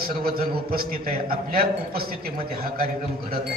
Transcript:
सर्वजण उपस्थित आहे. आपल्या उपस्थितीमध्ये हा कार्यक्रम घडत आहे.